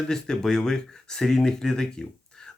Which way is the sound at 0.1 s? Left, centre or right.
Centre.